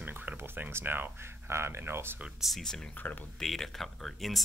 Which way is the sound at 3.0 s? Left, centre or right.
Left.